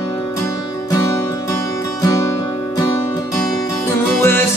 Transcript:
In the West.